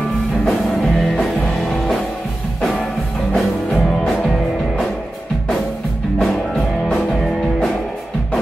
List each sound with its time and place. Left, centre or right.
0.5 s music: centre
3.3 s music: centre
6.1 s music: centre